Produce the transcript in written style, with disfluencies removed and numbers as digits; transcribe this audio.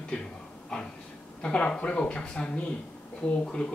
っていうのがあるんですよ。だからこれがお客さんにこう来る。